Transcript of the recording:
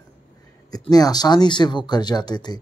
इतने आसानी से वो कर जाते थे।